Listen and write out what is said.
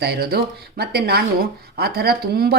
ಇರೋದು. ಮತ್ತು ನಾನು ಆ ಥರ ತುಂಬ.